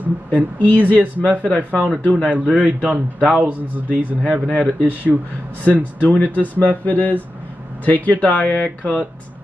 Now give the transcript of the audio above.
And easiest method I found to do, and I literally done thousands of these and haven't had an issue since doing it this method, is take your diag cut.